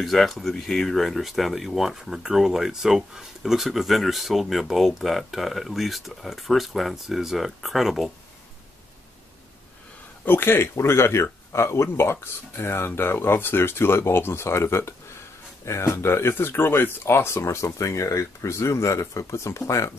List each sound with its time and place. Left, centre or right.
0.0 s speech: centre
10.2 s speech: left
15.6 s speech: left